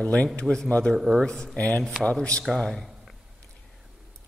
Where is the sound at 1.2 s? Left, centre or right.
Centre.